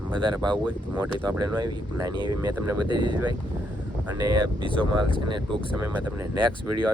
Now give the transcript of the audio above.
વધારે ભાવ હોય. તો મોટી તો આપણે ન આવી, એક નાની એવી મેં તમને બતાવી દીધી ભાઈ. અને બીજો માલ છે ને ટૂંક સમયમાં તમને નેક્સ્ટ વિડીયો.